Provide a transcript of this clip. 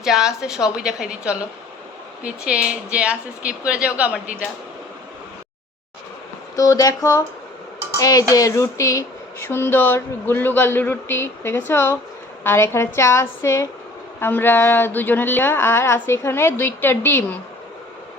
যা আছে সবই দেখাই দিই, চলো। পিছে যে আছে স্কিপ করে যাও গো আমার দিদা। তো দেখো এই যে রুটি, সুন্দর গুল্লু গাল্লু রুটি দেখেছো। আর এখানে চা আছে আমরা দুজনের লিয়া, আর আছে এখানে দুইটা ডিম।